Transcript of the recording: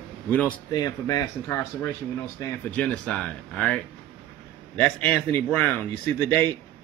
We don't stand for mass incarceration. We don't stand for genocide, all right? That's Anthony Brown. You see the date?